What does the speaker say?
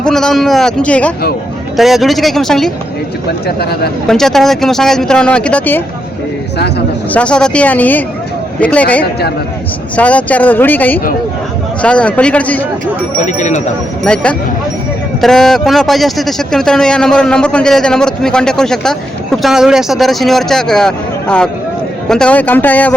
पूर्ण दावण तुमची आहे का? हो. तर या जोडीची काय किंमत सांगली? याचे 75,000. 75,000 किंमत सांगायची मित्रांनो. किती दाती आहे? ते सहा सात. सहा सहा दाती आहे. आणि हे एकलं आहे काय? चार. सहा दात चार दात जोडी काही? सहा पलीकडची? पलीकडे नव्हता. नाहीत का? तर कोणाला पाहिजे असते तर शेतकरी मित्रांनो, या नंबर पण दिलेला आहे, त्या नंबरवर तुम्ही कॉन्टॅक्ट करू शकता. खूप चांगला जोडी असतात दर शनिवारच्या. कोणत्या गाव आहे? कामठा या.